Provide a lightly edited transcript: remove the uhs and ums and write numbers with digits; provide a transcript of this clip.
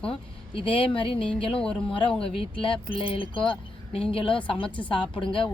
இதே மாதிரி நீங்களும் ஒரு முறை உங்கள் வீட்டில் பிள்ளைகளுக்கோ நீங்களோ சமைச்சு சாப்பிடுங்க.